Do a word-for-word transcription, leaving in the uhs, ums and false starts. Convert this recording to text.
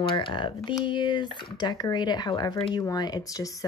More of these, decorate it however you want. It's just so